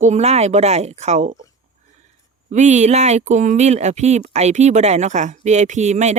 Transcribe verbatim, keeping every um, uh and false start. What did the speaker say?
ลุ่มไลน์บ่ได้เข้า วีไลน์กลุ่ม วี พี ไอ พีบ่ได้เนาะค่ะ วี ไอ พี ไม่